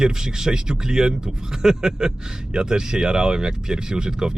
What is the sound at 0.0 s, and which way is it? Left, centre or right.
Speech, centre.